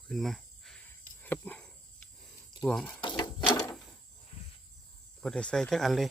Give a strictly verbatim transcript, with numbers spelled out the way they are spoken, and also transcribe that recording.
ขึ้นมา ครับ บ่วง บ่ได้ใส่จักอันเลย